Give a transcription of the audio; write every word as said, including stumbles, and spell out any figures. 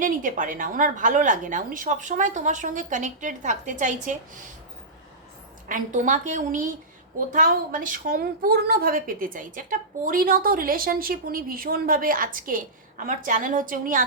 নিতে পারে না, ওনার ভালো লাগে না। উনি সবসময় তোমার সঙ্গে কানেক্টেড থাকতে চাইছে অ্যান্ড তোমাকে উনি কোথাও মানে সম্পূর্ণভাবে পেতে চাইছে। একটা পরিণত রিলেশনশিপ উনি ভীষণভাবে, আজকে আমার চ্যানেল হচ্ছে উনি।